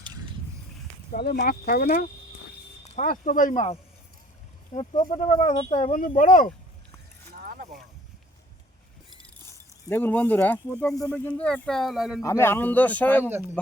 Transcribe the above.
তাহলে মাছ খাবে না, ফার্স্ট টোপাই মাছ। টোপে টোপে মাছ ধরতে হবে বন্ধু, বড়। দেখুন বন্ধুরা, প্রথম টোপে কিন্তু একটা লাইলন। আমি আনন্দের সঙ্গে।